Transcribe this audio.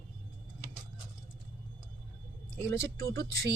এগুলো হচ্ছে 2 to 3।